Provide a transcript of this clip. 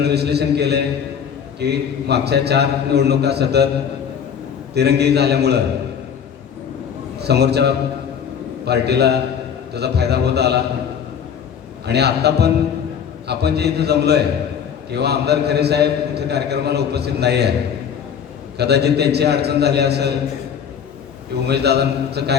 विश्लेषण केलं आहे की मागच्या चार निवडणुका सतत तिरंगी झाल्यामुळं समोरच्या पार्टीला त्याचा फायदा होत आला. आणि आत्ता पण आपण जे इथं जमलो आहे किंवा आमदार खरे साहेब इथं कार्यक्रमाला उपस्थित नाही आहे, कदाचित त्यांची अडचण झाली असेल की उमेशदादांचं काय.